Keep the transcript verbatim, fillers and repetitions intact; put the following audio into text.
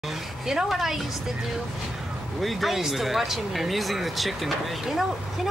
You know what I used to do? What are you doing with I used to that? watch him. I'm using the chicken. You know, you know.